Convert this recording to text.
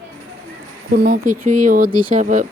কোনো কিছুই ও দিশা।